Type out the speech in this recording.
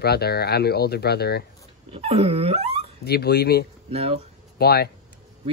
Brother, I'm your older brother. Do you believe me? No. Why?